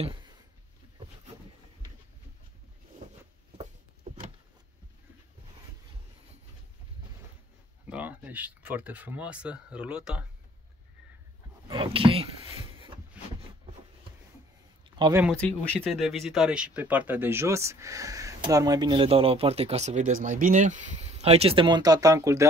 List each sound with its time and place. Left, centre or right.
0.0 s a sound: centre
7.8 s speech: centre
11.6 s speech: centre
13.2 s a sound: centre
15.0 s speech: centre
15.2 s speech: centre